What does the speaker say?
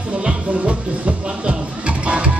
The line's gonna work just look like that.